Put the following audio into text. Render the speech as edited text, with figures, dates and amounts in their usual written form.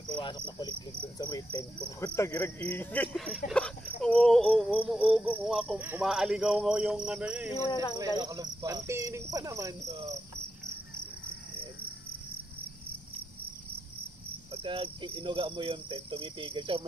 Pumasok na kuliglig dun sa may tent ko. Putang ina, ingay. Oo, umuugo, umaaligaw nga yung ano niya. Hindi mo natanggal. Ang tining pa naman. Ayan. Pagka inuga mo yung tent, tumitigil siya.